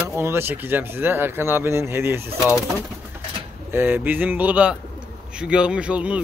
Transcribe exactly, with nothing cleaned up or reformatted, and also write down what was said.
Onu da çekeceğim size. Erkan abinin hediyesi sağ olsun. Ee, bizim burada şu görmüş olduğunuz